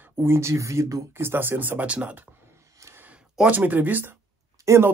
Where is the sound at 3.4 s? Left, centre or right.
Right.